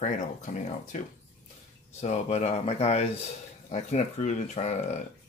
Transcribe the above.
Frano coming out too. So, but my guys, my cleanup crew have been trying to